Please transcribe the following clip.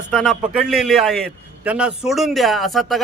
असताना पकडलेले आहेत, त्यांना सोडून द्या असा तगा.